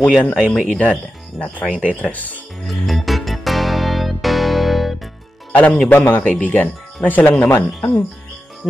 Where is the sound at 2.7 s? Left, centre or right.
Centre.